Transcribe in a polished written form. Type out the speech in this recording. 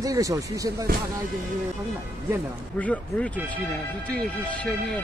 这个小区现在大概就是它是哪年建的？不是97年，是这个是现在。